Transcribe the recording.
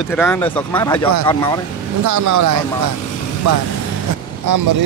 ធីរ៉ានៅស្រុកខ្មែរប្រហែលជាអត់មកទេ ខ្ញុំថាអត់មកដែរបាទបាទអាមេរិ។